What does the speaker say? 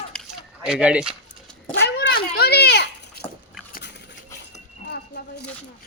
એ ગાડી. ભાઈ, હું રમતો નહીં.